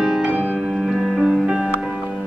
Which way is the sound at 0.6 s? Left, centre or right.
Centre.